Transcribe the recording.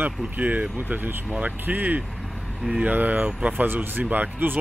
Porque muita gente mora aqui e para fazer o desembarque dos